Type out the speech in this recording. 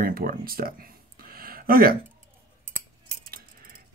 Important step. Okay.